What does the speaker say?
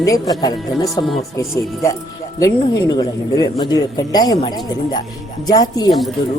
ಒಂದೇ ಪ್ರಕಾರದ ಜನಸಮೂಹಕ್ಕೆ ಸೇರಿದ ಗಂಡು ಹೆಣ್ಣುಗಳ ನಡುವೆ ಮದುವೆ ಕಡ್ಡಾಯ ಮಾಡಿದ್ದರಿಂದ ಜಾತಿ ಎಂಬುದು.